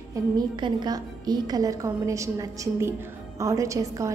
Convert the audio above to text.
And మీకు కనుక ఈ కలర్ కాంబినేషన్ నచ్చింది, ఆర్డర్ చేసుకోవాలి.